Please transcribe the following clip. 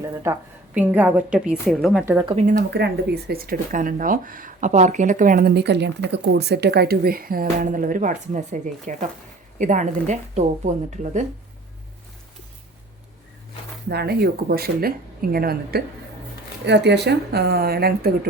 കേട്ടോ. പിങ്ക് ആകെ ഒറ്റ പീസേ ഉള്ളൂ. മറ്റേതൊക്കെ പിന്നെ നമുക്ക് രണ്ട് പീസ് വെച്ചിട്ട് എടുക്കാനുണ്ടാവും. അപ്പോൾ ആർക്കെങ്കിലൊക്കെ വേണമെന്നുണ്ടെങ്കിൽ കല്യാണത്തിനൊക്കെ കോഡ് സെറ്റൊക്കെ ആയിട്ട് വേണമെന്നുള്ളവർ വാട്സപ്പ് മെസ്സേജ് അയക്കുക കേട്ടോ. ഇതാണ് ഇതിന്റെ ടോപ്പ് വന്നിട്ടുള്ളത്. ഇതാണ് യോക്ക് പോർഷനിൽ ഇങ്ങനെ വന്നിട്ട് ഇത് അത്യാവശ്യം ലെങ്ത്ത് കിട്ടും.